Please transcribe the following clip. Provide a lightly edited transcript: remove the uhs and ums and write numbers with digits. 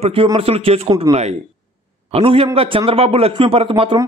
ప్రతివిమర్శలు చేసుకుంటున్నాయి. అనూహ్యంగా చంద్రబాబు, లక్ష్మీపార్వతి మాత్రం